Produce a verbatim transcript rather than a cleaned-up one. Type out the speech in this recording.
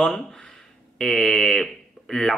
Eh, la